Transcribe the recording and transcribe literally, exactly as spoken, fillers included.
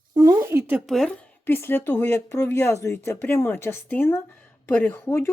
Ну і тепер, після того, як пров'язується пряма частина, переходжу.